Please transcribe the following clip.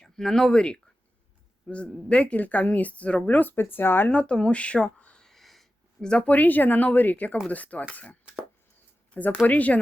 На Новий рік. Декілька міст зроблю спеціально, тому що Запоріжжя на Новий рік. Яка буде ситуація? Запоріжжя.